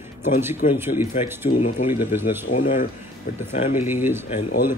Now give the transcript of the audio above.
Consequential effects to not only the business owner, but the families and all the